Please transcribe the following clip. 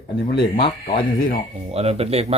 อันนี้มันเลขมักก็ว่าจังซี่เนาะ โอ้อันนั้นเป็นเลข